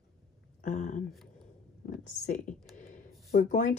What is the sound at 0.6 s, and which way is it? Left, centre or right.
Speech, left.